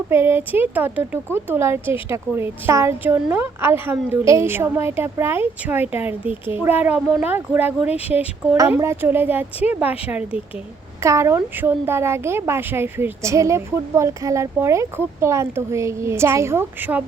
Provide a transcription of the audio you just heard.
পেরেছি ততটুকু তোলার চেষ্টা করেছি, তার জন্য আলহামদুলিল্লাহ। এই সময়টা প্রায় 6টার দিকে। পুরা রমনা ঘোরাঘুরি শেষ করে আমরা চলে যাচ্ছি বাসার দিকে, কারণ সন্ধ্যার আগে বাসায় ফিরতে। ছেলে ফুটবল খেলার পরে খুব ক্লান্ত হয়ে গিয়েছে। যাই হোক, সব।